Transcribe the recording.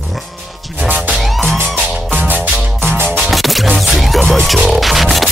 Desde el Gabacho.